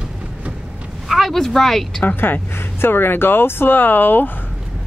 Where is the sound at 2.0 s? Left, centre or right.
Left.